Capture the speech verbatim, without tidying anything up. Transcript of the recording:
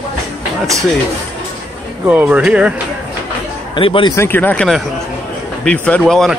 Let's see. Go over here. Anybody think you're not gonna be fed well on a